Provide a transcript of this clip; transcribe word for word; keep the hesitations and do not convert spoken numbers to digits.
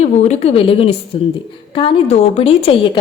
ఊరికి వెలుగునిస్తుంది. కానీ దోపిడీ చెయ్యకండి.